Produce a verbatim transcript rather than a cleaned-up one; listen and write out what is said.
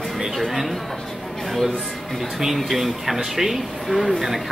To major in. I was in between doing chemistry mm. and accounting.